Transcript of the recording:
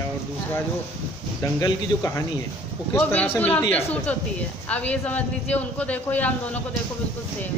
और दूसरा जो दंगल की जो कहानी है वो किस तरह से मिलती है? सूट होती है। अब ये समझ लीजिए, उनको देखो या हम दोनों को देखो, बिल्कुल सेम।